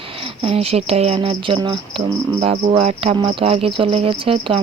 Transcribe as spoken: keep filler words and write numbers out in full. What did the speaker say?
সেটাই আনার জন্য। তো বাবু আর ঠাম্মা তো আগে চলে গেছে, তো।